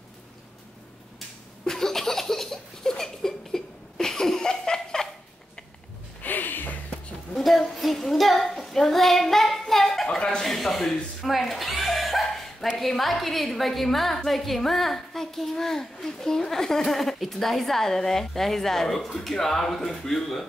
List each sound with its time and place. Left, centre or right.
1.7 s laughter: centre
6.2 s a sound: left
7.3 s a sound: centre
7.7 s child singing: centre
10.0 s speech: left
10.4 s chuckle: centre
12.7 s a woman's voice: centre